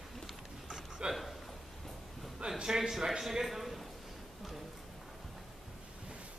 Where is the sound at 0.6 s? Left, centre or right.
Centre.